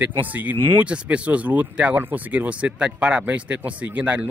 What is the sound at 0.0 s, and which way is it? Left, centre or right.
Speech, right.